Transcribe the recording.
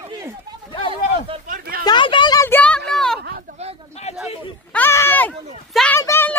¡Salven al diablo! ¡Ay! ¡Sálvenlo!